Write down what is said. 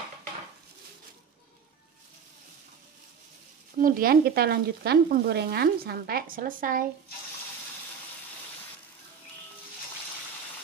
Kemudian kita lanjutkan penggorengan sampai selesai.